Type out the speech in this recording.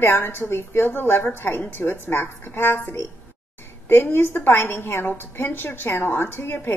Down until you feel the lever tighten to its max capacity. Then use the binding handle to pinch your channel onto your paper.